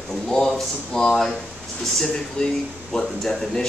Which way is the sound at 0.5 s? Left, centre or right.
Centre.